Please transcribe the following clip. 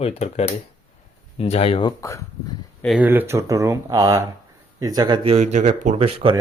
ওই তরকারি। যাই হোক, এই হলো ছোট রুম। আর এই জায়গা দিয়ে ওই জায়গায় প্রবেশ করে।